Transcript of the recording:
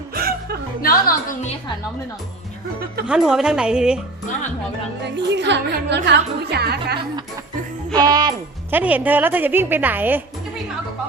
น้องนอนตรงนี้ค่ะ น้องไม่ได้นอนตรงนี้ หันหัวไปทางไหนทีนี้ น้องหันหัวไปทางนี้ นี่ค่ะรองเท้าปูจ๋าค่ะ แอน ฉันเห็นเธอแล้วเธอจะวิ่งไปไหน จะวิ่งมาเอากระเป๋า